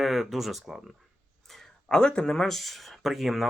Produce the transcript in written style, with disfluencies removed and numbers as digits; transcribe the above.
Дуже складно. Але, тим не менш, приємна.